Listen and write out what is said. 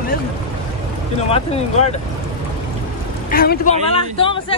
Mesmo? Que não mata não engorda. É muito bom, vai lá, toma você.